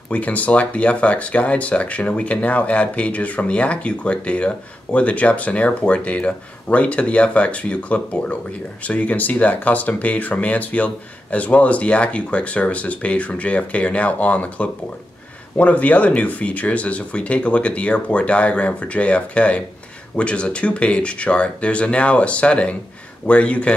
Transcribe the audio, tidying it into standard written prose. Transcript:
We can select the FX Guide section and we can now add pages from the AccuQuick data or the Jepson Airport data right to the FX View clipboard over here. So you can see that custom page from Mansfield as well as the AccuQuick services page from JFK are now on the clipboard. One of the other new features is if we take a look at the airport diagram for JFK, which is a two-page chart, there's now a setting where you can